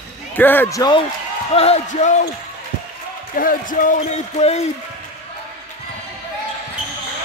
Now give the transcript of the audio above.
Go ahead, Joe. Go ahead, Joe. Go ahead, Joe, in 8th grade.